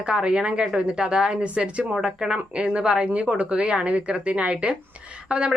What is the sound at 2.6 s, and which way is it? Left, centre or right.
Speech, right.